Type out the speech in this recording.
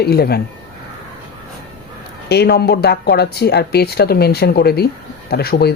11। এই নম্বর দাগ করাচ্ছি, আর পেজটা তো মেনশন করে দিই, তাহলে